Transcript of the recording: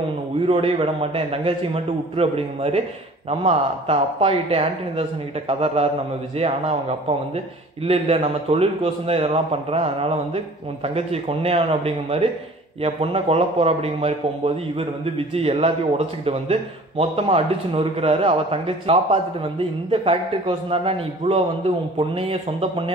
உன்னை உயிரோடயே விட மாட்டேன், என் தங்கச்சியை மட்டும் விட்டுரு அப்படிங்கிற மாதிரி நம்ம அப்பா கிட்ட ஆண்டனி தாசன் கிட்ட கதறாரு நம்ம விஜய். ஆனால் அவங்க அப்பா வந்து இல்லை இல்லை நம்ம தொழிலுக்கோசம் தான் இதெல்லாம் பண்ணுறேன், அதனால் வந்து உன் தங்கச்சியை கொன்னே ஆகணும் அப்படிங்கிற மாதிரி என் பொண்ணை கொல்ல போகிற அப்படிங்கிற மாதிரி போகும்போது இவர் வந்து விஜய் எல்லாத்தையும் உடச்சிக்கிட்டு வந்து மொத்தமாக அடிச்சு நொறுக்கிறாரு. அவ தங்கச்சி காப்பாற்றிட்டு வந்து இந்த ஃபேக்ட்ரி கோசம் தான்டா நீ இவ்வளோ வந்து உன் பொண்ணையே சொந்த பொண்ணையே.